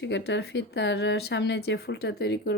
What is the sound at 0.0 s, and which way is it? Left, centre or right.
Speech, left.